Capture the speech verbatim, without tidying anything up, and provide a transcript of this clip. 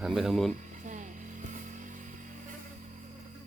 หันไปทางนู้น ใช่